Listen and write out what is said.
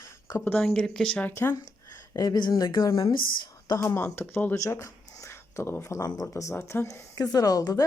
Kapıdan girip geçerken bizim de görmemiz daha mantıklı olacak. Dolabı falan burada zaten. Güzel oldu değil mi?